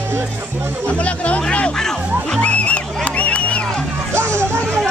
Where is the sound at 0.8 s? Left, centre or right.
Left.